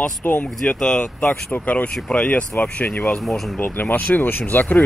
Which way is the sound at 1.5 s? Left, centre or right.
Left.